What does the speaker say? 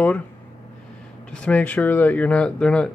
Just to make sure that they're not